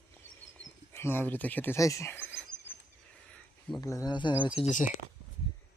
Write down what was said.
ને આવી રીતે ખેતી થાય છે. બગલા જણા છે ને, હવે થઈ જશે.